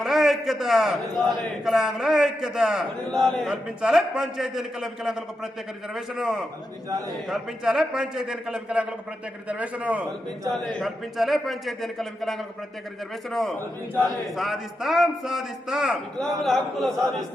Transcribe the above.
ఐక్యత, వికలాంగుల ఐక్యత. కల్పించాలి పంచాయతీ ఎన్నికల వికలాంగులకు ప్రత్యేక రిజర్వేషన్. కల్పించాలి పంచాయతీ ఎన్నికల వికలాంగులకు ప్రత్యేక రిజర్వేషన్. కల్పించాలి పంచాయతీ ఎన్నికల వికలాంగులకు ప్రత్యేక రిజర్వేషన్. సాధిస్తాం, సాధిస్తాం. వికలాంగుల హక్కుల సాధిస్తాం.